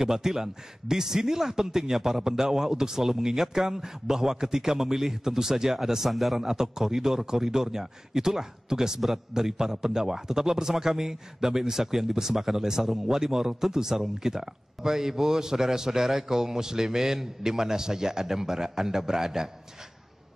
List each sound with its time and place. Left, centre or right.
0.0 s a man's voice: centre
6.4 s speech: centre